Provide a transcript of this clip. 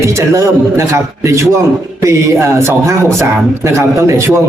ที่จะเริ่มนะครับในช่วงปี2563นะครับตั้งแต่ช่วง